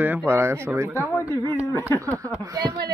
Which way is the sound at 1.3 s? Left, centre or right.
Left.